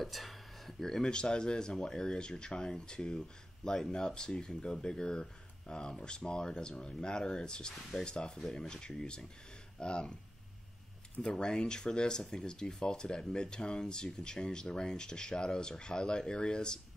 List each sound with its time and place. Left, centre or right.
0.0 s speech: centre; by 8.4 s left
8.4 s speech: centre
11.2 s speech: left